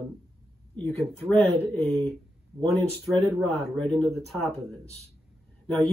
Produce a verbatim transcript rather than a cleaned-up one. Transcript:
You can thread a one inch threaded rod right into the top of this. Now,